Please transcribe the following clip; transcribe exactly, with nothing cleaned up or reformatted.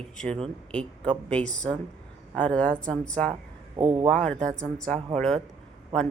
चिरून एक कप बेसन, अर्धा चमचा ओवा, अर्धा चमचा हळद, वन.